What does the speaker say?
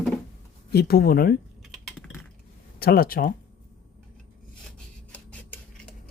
이 부분을 잘랐죠.